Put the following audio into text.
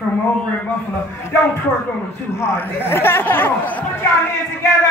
From over in Buffalo. Don't twerk on them too hard, nigga. Come on, put your hands together.